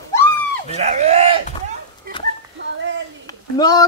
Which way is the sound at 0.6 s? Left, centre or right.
Right.